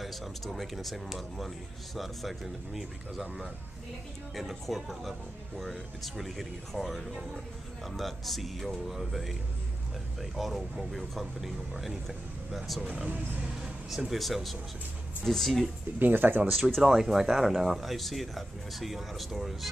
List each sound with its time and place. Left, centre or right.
0.0 s speech: centre
13.8 s speech: centre
16.0 s speech: right
16.8 s speech: centre